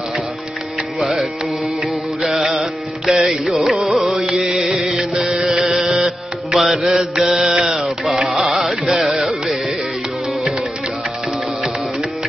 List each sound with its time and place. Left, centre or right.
0.9 s music: centre
2.3 s music: centre
5.6 s a sound: centre
6.0 s music: centre
7.2 s mantra: centre
7.7 s a sound: centre
8.4 s carnatic music: centre